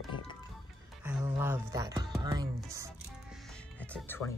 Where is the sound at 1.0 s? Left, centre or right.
Centre.